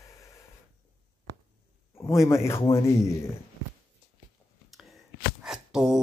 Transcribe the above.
المهم اخواني حطوا.